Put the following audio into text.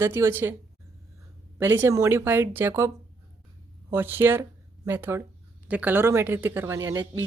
પદ્ધતિઓ છે. પહેલી છે મોડિફાઈડ જેકોબ હોશિયર મેથડ, જે કલરોમેટ્રિકથી કરવાની અને.